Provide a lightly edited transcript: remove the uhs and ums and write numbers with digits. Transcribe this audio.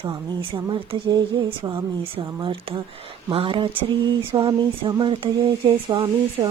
Swami Samarth Jai Jai Swami Samarth. Maharaj Shri Swami Samarth Jai Jai Swami.